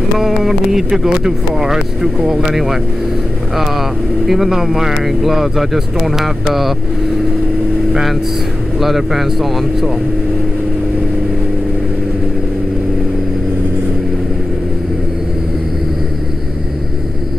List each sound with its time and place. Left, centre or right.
0.2 s speech: centre
2.5 s speech: centre
4.3 s speech: centre
7.9 s speech: centre